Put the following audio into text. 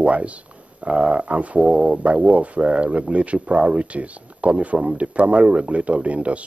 Wise, and for by way of regulatory priorities coming from the primary regulator of the industry.